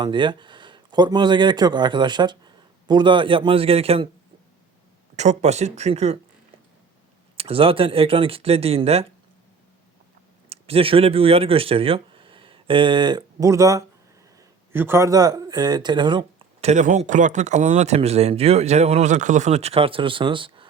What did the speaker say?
Diye. Korkmanıza gerek yok arkadaşlar. Burada yapmanız gereken çok basit. Çünkü zaten ekranı kilitlediğinde bize şöyle bir uyarı gösteriyor. Burada yukarıda telefon kulaklık alanına temizleyin diyor. Telefonumuzun kılıfını çıkartırsınız.